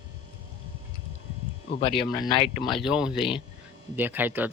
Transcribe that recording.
ઉભા રહી, હમણાં નાઇટમાં જોવું જોઈએ, દેખાય તો.